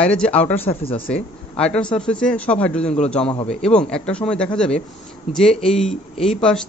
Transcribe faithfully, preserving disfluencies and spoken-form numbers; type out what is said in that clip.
বাইরে যে outer surface আছে, আউটার সারফেসে সব হাইড্রোজেনগুলো জমা হবে এবং একটা সময় দেখা যাবে যে এই এই পাশ।